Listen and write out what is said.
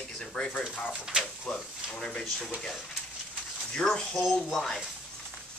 Is a very, very powerful quote. I want everybody just to look at it. Your whole life